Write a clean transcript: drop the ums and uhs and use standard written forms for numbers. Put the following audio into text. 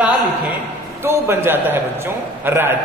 लिखें तो बन जाता है बच्चों राज्य।